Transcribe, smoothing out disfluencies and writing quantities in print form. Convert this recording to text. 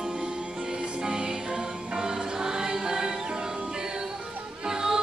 Is made of what I learned from you.